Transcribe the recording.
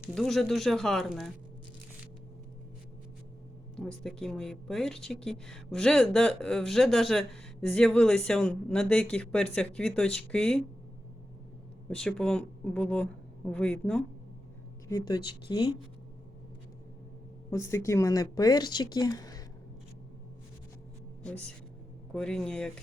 Дуже-дуже гарне. Ось такі мої перчики. Вже даже з'явилися на деяких перцях квіточки. Ось, щоб вам було видно. Квіточки. Ось такі в мене перчики. Ось коріння як.